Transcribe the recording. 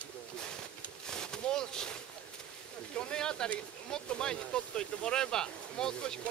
もう去年あたりもっと前に取っといてもらえば、もう少し。